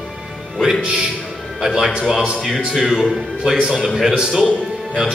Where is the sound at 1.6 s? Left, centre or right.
Centre.